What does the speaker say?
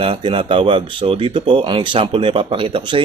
Na tinatawag. So dito po, ang example na ipapakita ko sa